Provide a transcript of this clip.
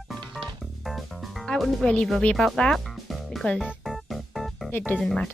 I wouldn't really worry about that because it doesn't matter.